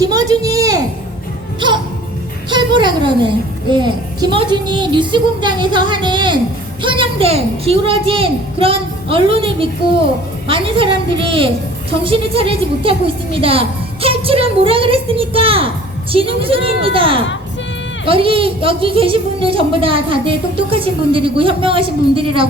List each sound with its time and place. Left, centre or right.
0.0 s a sound: centre
2.5 s music: centre
3.7 s a woman's voice: centre